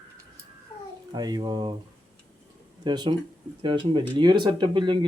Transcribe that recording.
അയ്യോ, അത്യാവശ്യം വലിയൊരു സെറ്റപ്പ് ഇല്ലെങ്കിൽ.